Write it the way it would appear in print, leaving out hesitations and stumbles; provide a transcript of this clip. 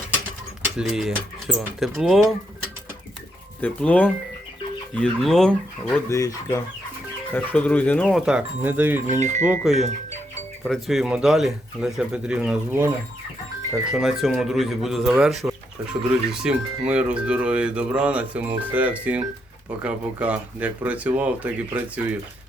Тліє. Все, тепло, тепло, їдло, водичка. Так що, друзі, ну отак, не дають мені спокою. Працюємо далі. Леся Петрівна дзвонить. Так що на цьому, друзі, буду завершувати. Так що, друзі, всім миру, здоров'я і добра. На цьому все. Всім пока-пока. Як працював, так і працюю.